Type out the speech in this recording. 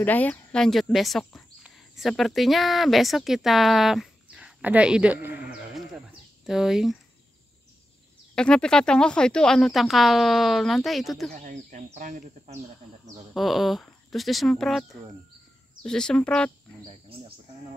Udah ya, lanjut besok. Sepertinya besok kita ada ide. Teuing. Nepi ka tonggoh itu anu tangkal nanti itu tuh. Oh. Terus disemprot. Terus disemprot.